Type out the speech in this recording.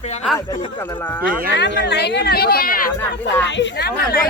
อ้ายก็ดีกันนั่นล่ะ น้ำมันไหลไม่ไหล น้ำมันไหล